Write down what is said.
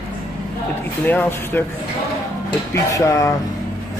Het Italiaanse stuk. Het pizza.